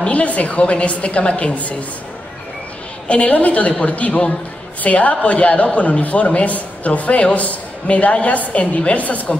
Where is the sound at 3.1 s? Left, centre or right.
Left.